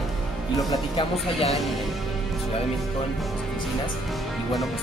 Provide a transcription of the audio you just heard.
Y lo platicamos allá en Ciudad de México, en las oficinas, y bueno, pues.